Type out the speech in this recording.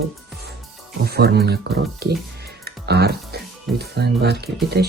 Оформлення коробки, арт від Flying Barker і те,